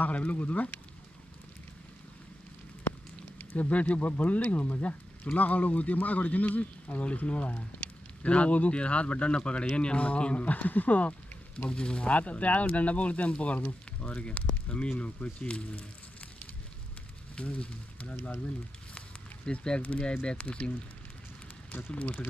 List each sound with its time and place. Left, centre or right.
0.0 s speech: left
3.3 s speech: left
17.4 s speech: left
18.9 s a sound: centre
19.8 s speech: left
21.9 s speech: left